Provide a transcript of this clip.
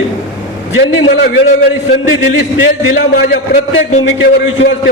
ज्यांनी मला वेळोवेळी संधी दिली, स्टेज दिला, माझ्या प्रत्येक भूमिकेवर विश्वास.